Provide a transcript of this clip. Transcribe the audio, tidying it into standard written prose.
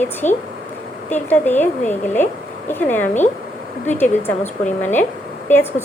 দিয়েছি। তেলটা দিয়ে হয়ে গেলে এখানে আমি 2 টেবিল চামচ পরিমাণের পেঁয়াজ কুচি।